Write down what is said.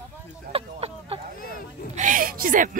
She said,